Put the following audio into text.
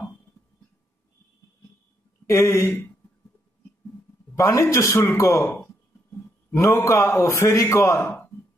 এই বাণিজ্য শুল্ক, নৌকা ও ফেরি কর।